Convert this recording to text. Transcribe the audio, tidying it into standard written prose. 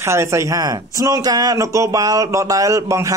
ខែសីហា។ ស្នងការនគរបាលដដែលបង្ហា